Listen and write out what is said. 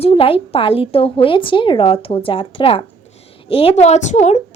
জুলাই পালিত হয়েছে রথযাত্রা। এবছর।